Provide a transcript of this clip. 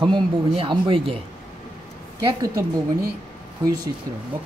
검은 부분이 안 보이게 깨끗한 부분이 보일 수 있도록.